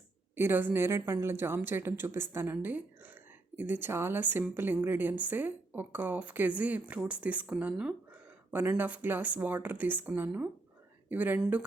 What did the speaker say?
ఈరోజు నేరేడు పండ్ల జామ్ చేయటం చూపిస్తానండి. ఇది చాలా సింపుల్ ఇంగ్రీడియంట్సే. ఒక half KG fruits తీసుకున్నాను, 1.5 గ్లాస్ వాటర్ తీసుకున్నాను. ఇవి రెండు.